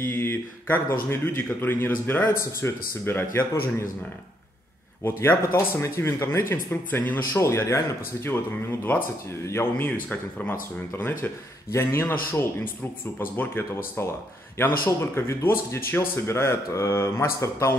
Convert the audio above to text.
И как должны люди, которые не разбираются, все это собирать, я тоже не знаю. Вот я пытался найти в интернете инструкцию, я не нашел, я реально посвятил этому минут 20, я умею искать информацию в интернете, я не нашел инструкцию по сборке этого стола. Я нашел только видос, где чел собирает мастер.